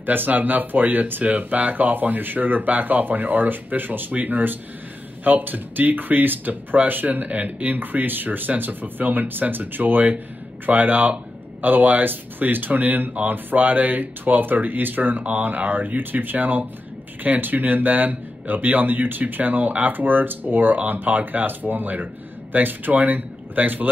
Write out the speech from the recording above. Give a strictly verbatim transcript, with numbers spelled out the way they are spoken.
That's not enough for you to back off on your sugar, back off on your artificial sweeteners, help to decrease depression and increase your sense of fulfillment, sense of joy. Try it out. Otherwise, please tune in on Friday, twelve thirty Eastern on our YouTube channel. If you can't tune in then, it'll be on the YouTube channel afterwards or on podcast form later. Thanks for joining. Thanks for listening.